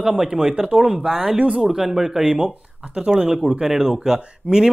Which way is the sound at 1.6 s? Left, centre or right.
Centre.